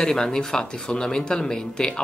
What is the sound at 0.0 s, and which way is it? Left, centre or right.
Speech, centre.